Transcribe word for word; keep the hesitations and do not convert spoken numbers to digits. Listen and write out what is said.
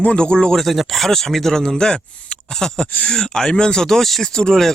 너무 노골노골해서 그냥 바로 잠이 들었는데 알면서도 실수를 해.